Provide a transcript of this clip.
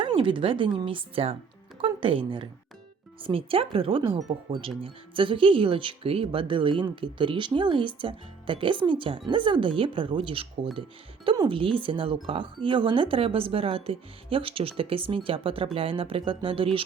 Відведені місця, контейнери. Сміття природного походження – це сухі гілочки, бадилинки, торішнє листя. Таке сміття не завдає природі шкоди. Тому в лісі, на луках його не треба збирати. Якщо ж таке сміття потрапляє, наприклад, на доріжку,